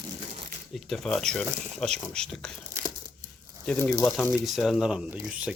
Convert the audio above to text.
İlk defa açıyoruz. Açmamıştık. Dediğim gibi Vatan Bilgisayarından alındı.